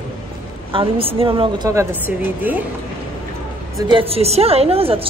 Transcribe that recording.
Ali mislim da ima mnogo toga da se vidi. Za djecu je sjajno, zato